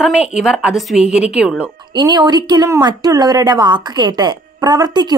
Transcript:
മാത്രമേ ഇവർ അത് സ്വീകരിക്കുകയുള്ളൂ. ഇനി ഒരിക്കലും മറ്റുള്ളവരുടെ വാക്ക് കേട്ട് പ്രവർത്തിക്കുക.